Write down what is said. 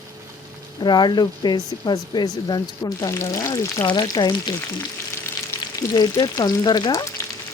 రాళ్ళు ఉప్పేసి పసుపు వేసి దంచుకుంటాం కదా, అది చాలా టైం టేకింగ్. ఇదైతే తొందరగా.